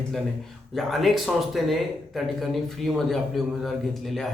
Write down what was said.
घेतला नाही. म्हणजे अनेक संस्थेने त्या ठिकाणी फ्रीमध्ये आपले उमेदवार घेतलेले आहेत.